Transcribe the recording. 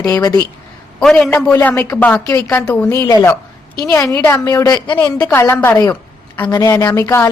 രേവതി. ഒരെണ്ണം പോലും അമ്മയ്ക്ക് ബാക്കി വെക്കാൻ തോന്നിയില്ലല്ലോ. ഇനി അനിയുടെ അമ്മയോട് ഞാൻ എന്ത് കള്ളം പറയും? അങ്ങനെ അനാമിക.